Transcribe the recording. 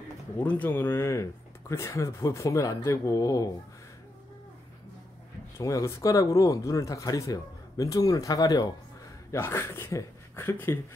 오른쪽 눈을 그렇게 하면서 보면 안 되고. 정우야, 그 숟가락으로 눈을 다 가리세요. 왼쪽 눈을 다 가려. 야, 그렇게.